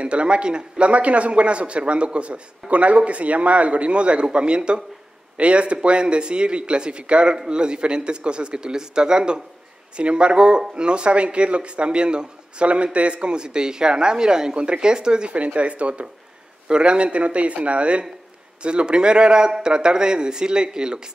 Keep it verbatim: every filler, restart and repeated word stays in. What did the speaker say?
La máquina. Las máquinas son buenas observando cosas. Con algo que se llama algoritmos de agrupamiento, ellas te pueden decir y clasificar las diferentes cosas que tú les estás dando. Sin embargo, no saben qué es lo que están viendo. Solamente es como si te dijeran, ah, mira, encontré que esto es diferente a esto otro. Pero realmente no te dicen nada de él. Entonces, lo primero era tratar de decirle que lo que